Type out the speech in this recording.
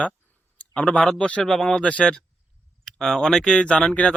আমরা ভারতবর্ষের বা বাংলাদেশের অনেকেই জানেন কিনা।